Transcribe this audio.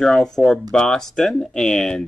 For Boston and